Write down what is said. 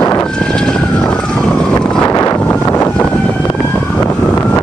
(no speech)